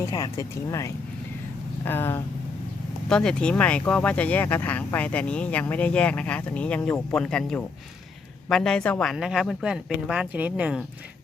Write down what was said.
นี่ค่ะเศรษฐีใหม่ ต้นเศรษฐีใหม่ก็ว่าจะแยกกระถางไปแต่นี้ยังไม่ได้แยกนะคะตัวนี้ยังอยู่ปนกันอยู่ บันไดสวรรค์นะคะ เพื่อนๆเป็นว่านชนิดหนึ่ง